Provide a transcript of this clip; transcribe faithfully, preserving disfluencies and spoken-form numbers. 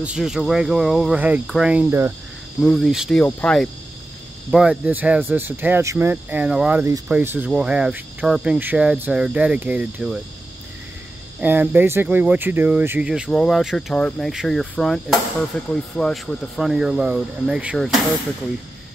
This is just a regular overhead crane to move the steel pipe, but this has this attachment, and a lot of these places will have tarping sheds that are dedicated to it. And basically what you do is you just roll out your tarp, make sure your front is perfectly flush with the front of your load, and make sure it's perfectly